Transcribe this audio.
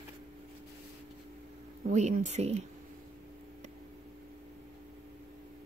Wait and see.